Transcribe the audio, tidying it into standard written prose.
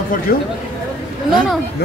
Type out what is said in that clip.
For you? No.